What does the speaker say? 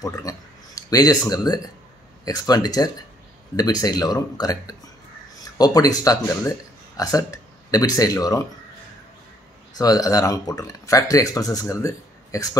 போட்டிருக்கேன். வேஜஸ்ங்கிறது expenditure, debit சைடில் வரும், கரெக்ட். ஓப்பனிங் ஸ்டாக்குங்கிறது அசட், டெபிட் சைடில் வரும். ஸோ அதான் ராங் போட்டிருக்கேன். ஃபேக்ட்ரி எக்ஸ்பென்சஸ்ங்கிறது.